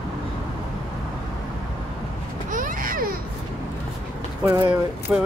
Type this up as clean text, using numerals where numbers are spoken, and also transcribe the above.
Wait, wait, wait, wait.